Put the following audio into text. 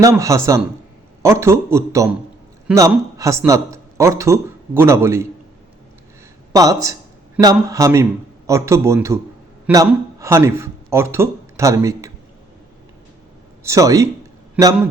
নাম হাসান, অর্থ উত্তম। নাম হাসনাত, অর্থ গুণাবলী। 5. নাম হামিম, অর্থ বন্ধু। নাম হানিফ, অর্থ ধার্মিক। 6. নাম।